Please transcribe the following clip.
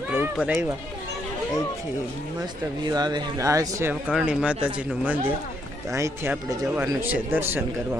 આપણે ઉપર આવ્યા, અહીંથી મસ્ત વ્યૂ આવે છે. આ છે કરણી માતાજીનું મંદિર. તો અહીંથી આપણે જવાનું છે દર્શન કરવા.